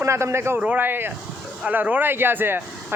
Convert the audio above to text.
તમને કહું રોડાઈ ગયા છે.